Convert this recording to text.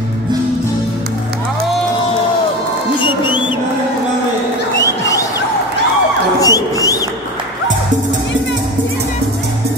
Muchas felicidades, comadre.